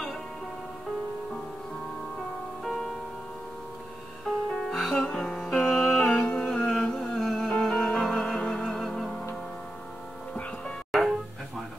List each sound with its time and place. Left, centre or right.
2.6 s music: centre
4.6 s music: centre
5.0 s music: centre
6.3 s mantra: centre
6.6 s music: centre
8.6 s music: centre
10.9 s music: centre